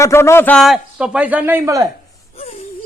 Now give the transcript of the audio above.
બેઠો ન થાય તો પૈસા નહીં મળે.